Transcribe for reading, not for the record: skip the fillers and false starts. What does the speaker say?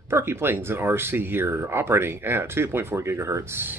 Perky Planes and RC here, operating at 2.4 gigahertz.